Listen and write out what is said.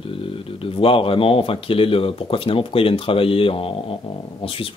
voir vraiment, enfin, pourquoi finalement, pourquoi ils viennent travailler en Suisse.